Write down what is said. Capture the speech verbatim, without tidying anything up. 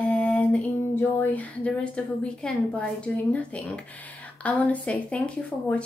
And enjoy the rest of the weekend by doing nothing. I want to say thank you for watching.